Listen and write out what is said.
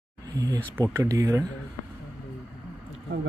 ये spotted deer है।